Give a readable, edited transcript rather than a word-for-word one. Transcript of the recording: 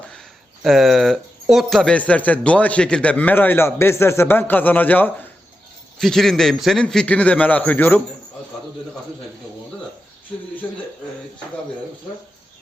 Otla beslerse, doğal şekilde merayla beslerse ben kazanacağı fikrindeyim. Senin fikrini de merak ediyorum. Kadın dedi katılıyorum sana fikrin konuda da. Şimdi şöyle bir de şey daha verelim sıra.